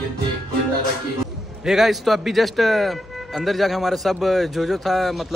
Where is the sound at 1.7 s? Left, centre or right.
Centre.